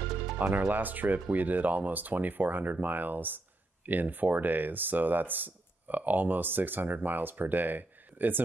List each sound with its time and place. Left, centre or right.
0.6 s speech: right